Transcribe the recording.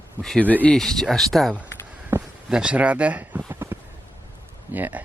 Musimy iść aż tam. Dasz radę? Nie.